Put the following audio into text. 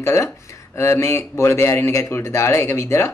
කරලා මේ බෝල බෙයාරින් එක ඇතුළට දාලා ඒක විදලා.